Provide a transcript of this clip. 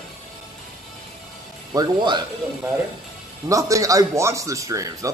Like what? It doesn't matter. Nothing. I watch the streams.